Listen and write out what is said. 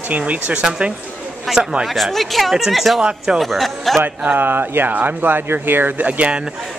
Weeks or something? Something like that. It's until October. But yeah, I'm glad you're here. Again,